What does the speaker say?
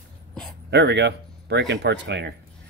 There we go. Brake and parts cleaner.